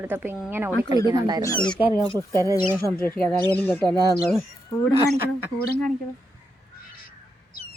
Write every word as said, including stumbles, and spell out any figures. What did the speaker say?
കൊടുത്തപ്പോൾ ഇങ്ങനെ ഓടിക്കളിക്കുന്നുണ്ടായിരുന്നു. എനിക്കറിയാം പുഷ്കരൻ ഇതിനെ സംരക്ഷിക്കുക, അതാണ് ഞാൻ ഇങ്ങോട്ട് തന്നെ വന്നത്. കൂടും കാണിക്കണം, കൂടും കാണിക്കണം.